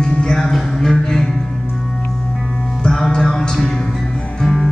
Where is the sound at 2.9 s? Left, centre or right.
Centre.